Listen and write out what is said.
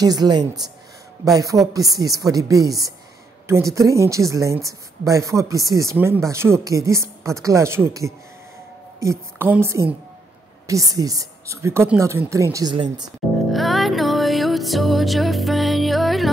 Length by 4 pieces for the base. 23 inches length by 4 pieces. Remember, aso-oke, this particular aso-oke, it comes in pieces, so we cutting out 23 inches length. I know you told your friend you're not.